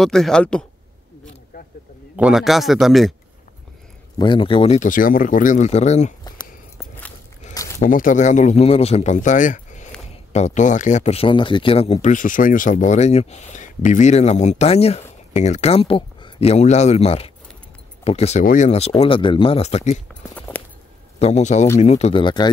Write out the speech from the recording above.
Alto. Guanacaste también. Bueno, qué bonito. Sigamos recorriendo el terreno. Vamos a estar dejando los números en pantalla para todas aquellas personas que quieran cumplir sus sueños salvadoreños, vivir en la montaña, en el campo y a un lado el mar, porque se oyen las olas del mar hasta aquí. Estamos a 2 minutos de la calle.